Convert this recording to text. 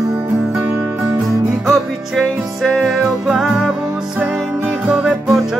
I obiće im se o glavu sve njihove počasti.